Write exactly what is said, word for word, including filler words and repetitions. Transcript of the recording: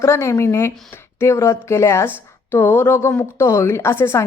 वक्रनेमीने ते व्रत केल्यास तो रोगमुक्त होईल असे सांगितले.